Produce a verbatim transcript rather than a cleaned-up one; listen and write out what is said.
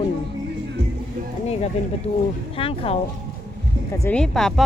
อันนี้ก็เป็นประตูทางเขา ก็จะมีป่าเป้า